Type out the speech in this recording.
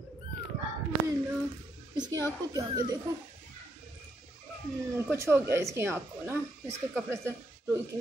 इसकी आँख को क्या हो गया देखो, कुछ हो गया इसकी आँख को ना, इसके कपड़े से।